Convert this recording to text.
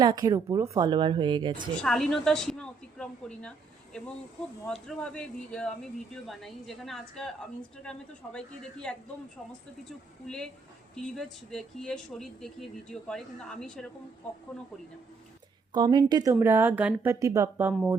লাখের উপরও ফলোয়ার হয়ে গেছে। শালীনতার সীমা অতিক্রম করি না এবং খুব ভদ্রভাবে আমি ভিডিও বানাই, যেখানে আজকাল আমি ইনস্টাগ্রামে তো সবাইকেই দেখি একদম সমস্ত কিছু খুলে ক্লিভেজ দেখিয়ে, শরীর দেখিয়ে ভিডিও করে, কিন্তু আমি সেরকম কখনো করি না। কমেন্টে তোমরা গণপতি বাপ্পা।